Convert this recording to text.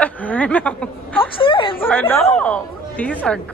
I know. I'm serious. I know. These are